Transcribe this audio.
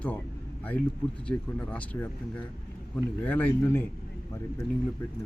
ఆ ఇల్లు పూర్తి చేయకుండా రాష్ట్ర వ్యాప్తంగా కొన్ని వేల ఇల్లుని మరి పెండింగ్లో పెట్టిన.